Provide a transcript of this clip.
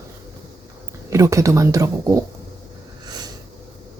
이렇게도 만들어보고.